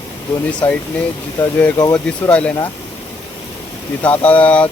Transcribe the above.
दोन्ही साईडने जिथं जे गवत दिसू राहिले ना, तिथं आता.